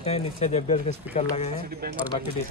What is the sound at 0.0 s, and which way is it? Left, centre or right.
Speech, centre.